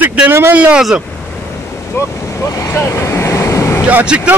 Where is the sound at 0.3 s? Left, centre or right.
Right.